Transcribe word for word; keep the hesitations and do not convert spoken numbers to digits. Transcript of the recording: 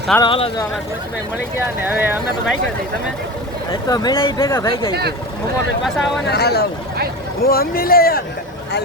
સારો હાલો, જો અમે તુલસીભાઈ મળી ગયા ને હવે અમે તો ભાગ્યા છીએ, તમે? એ તો મેળા ભેગા ભાઈ ગઈ છે. બપોર પછી પાછા આવવાના છે. હું અમ્મી લે યાર.